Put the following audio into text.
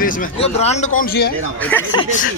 ये ब्रांड कौन सी है?